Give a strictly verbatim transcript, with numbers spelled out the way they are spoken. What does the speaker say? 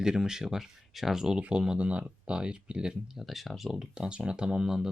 Bildirim ışığı var. Şarj olup olmadığına dair pillerin ya da şarj olduktan sonra tamamlandığına.